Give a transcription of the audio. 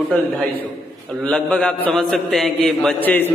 Total 250 लगभग। आप समझ सकते हैं कि बच्चे इसमें।